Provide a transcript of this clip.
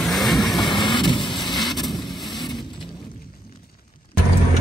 (no speech)